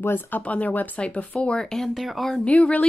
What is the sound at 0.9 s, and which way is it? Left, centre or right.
Speech, left.